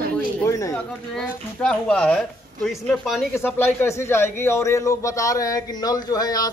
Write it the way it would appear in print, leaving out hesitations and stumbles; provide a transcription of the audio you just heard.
कोई नहीं। अगर जो ये टूटा हुआ है तो इसमें पानी की सप्लाई कैसे जाएगी? और ये लोग बता रहे हैं कि नल जो है यहाँ।